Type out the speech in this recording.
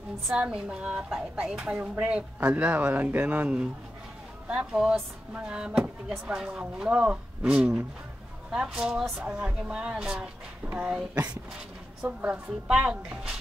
Minsan may mga tae-tae pa yung brief. Ala, walang ganon. Tapos, mga matitigas pa ang mga ulo. Tapos, ang aking mga anak ay sobrang sipag.